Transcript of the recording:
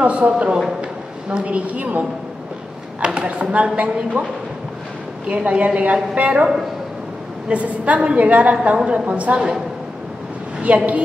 Nosotros nos dirigimos al personal técnico, que es la vía legal, pero necesitamos llegar hasta un responsable. Y aquí